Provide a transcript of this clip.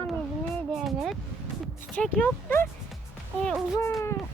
Mıydı neydi, evet. Çiçek yoktu. Uzun.